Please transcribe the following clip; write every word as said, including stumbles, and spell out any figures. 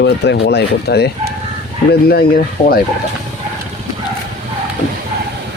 ഇത്രയും ഹോളായി കൊടുത്താലേ ഇവിടെ എല്ലാം ഇങ്ങനെ ഹോളായി കൊടുക്കാം.